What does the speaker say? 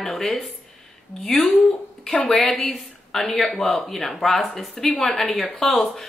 Notice you can wear these under your, well, you know, bras is to be worn under your clothes,